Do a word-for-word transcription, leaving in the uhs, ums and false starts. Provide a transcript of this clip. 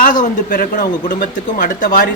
வந்து பிறக்கணும். உங்க குடும்பத்துக்கும் அடுத்த வாரி.